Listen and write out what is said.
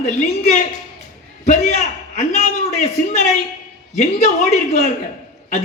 அந்த லிங்கு பெரியார் அண்ணாவினுடைய சிந்தனை எங்க ஓடி இருக்கு பாருங்க. அது.